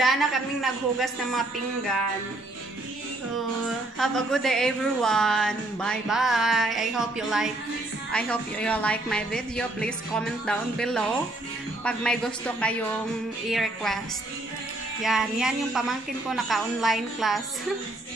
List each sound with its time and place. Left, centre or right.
0.0 s speech: centre
3.6 s speech: centre
15.0 s speech: centre